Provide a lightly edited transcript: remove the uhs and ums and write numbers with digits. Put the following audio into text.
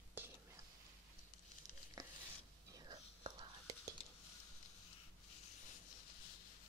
Теме их гладкий.